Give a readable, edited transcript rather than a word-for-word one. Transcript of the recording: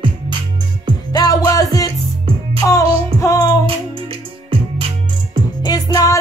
That was its own home. It's not.